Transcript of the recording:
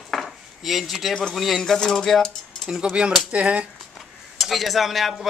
ये इंची टेप और गुनिया इनका भी हो गया, इनको भी हम रखते हैं। अभी जैसा हमने आपको।